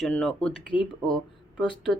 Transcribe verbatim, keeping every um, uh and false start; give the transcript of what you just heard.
জন্য উদগ্রীব ও প্রস্তুত।